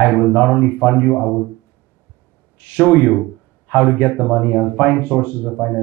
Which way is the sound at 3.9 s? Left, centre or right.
Left.